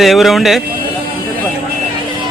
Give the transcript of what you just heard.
ఏ ఊరు ఉండే?